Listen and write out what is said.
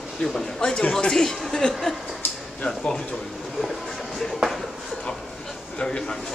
呢個問題。我哋做何先？有人幫助，就要行。